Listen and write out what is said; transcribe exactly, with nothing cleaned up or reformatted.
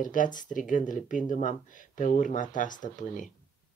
Alergat strigând, lipindu-m pe urma ta, stăpâne.